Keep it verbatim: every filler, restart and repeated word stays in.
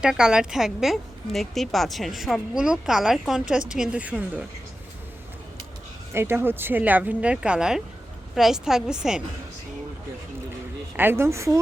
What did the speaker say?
একটা কালার থাকবে, দেখতেই পাচ্ছেন সবগুলো কালার কন্ট্রাস্ট কিন্তু সুন্দর। এটা হচ্ছে lavender colour, price থাকবে same, একদম ফুল।